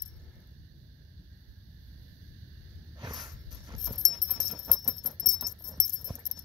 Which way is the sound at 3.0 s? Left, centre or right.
Centre.